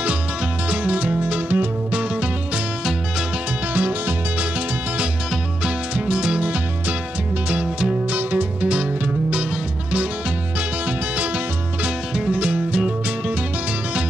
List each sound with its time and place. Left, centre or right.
0.7 s music: right
4.4 s music: right
8.2 s music: right
8.6 s music: right
10.9 s music: right